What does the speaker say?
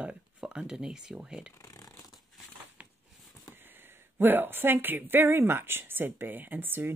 For underneath your head. Well, thank you very much, said Bear, and soon